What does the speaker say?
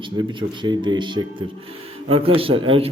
içinde birçok şey değişecektir. Arkadaşlar, Ercüment